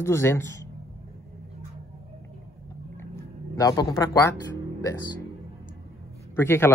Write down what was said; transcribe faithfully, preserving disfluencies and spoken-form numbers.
duzentos. Dava pra comprar quatro dessa. Por que que ela